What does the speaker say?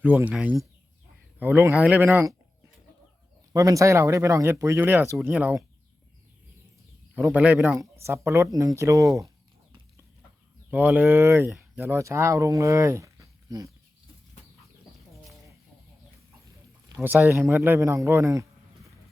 ลวงไห เอาลงไหเลยพี่น้อง ว่ามันใส่เหล่าได้พี่น้องเฮ็ดปุ๋ยยูเรียสูตรนี้เรา เอาลงไปเลยพี่น้องสับปะรด1 กิโล รอเลย อย่ารอช้าเอาลงเลย เอาใส่ให้หมดเลยพี่น้องโลหนึ่ง